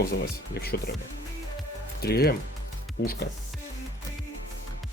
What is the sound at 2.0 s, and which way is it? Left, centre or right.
Speech, left.